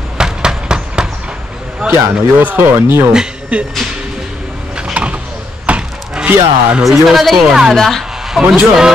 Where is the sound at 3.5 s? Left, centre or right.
Right.